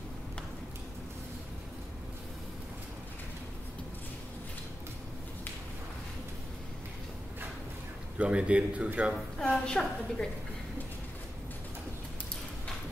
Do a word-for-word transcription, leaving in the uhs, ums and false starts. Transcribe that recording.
Do you want me to date it too, Sean? Uh, sure, that'd be great.